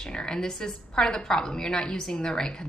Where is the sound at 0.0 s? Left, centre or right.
Left.